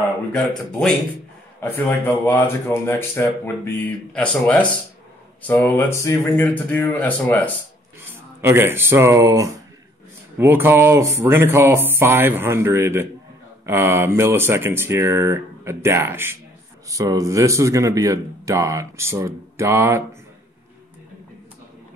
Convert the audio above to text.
We've got it to blink. I feel like the logical next step would be SOS. So let's see if we can get it to do SOS. Okay, so we're gonna call 500 milliseconds here a dash. So this is gonna be a dot. So dot.